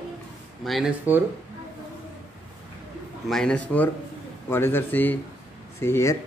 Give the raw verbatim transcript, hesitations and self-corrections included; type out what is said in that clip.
Minus four, minus four. What is that? See, see here.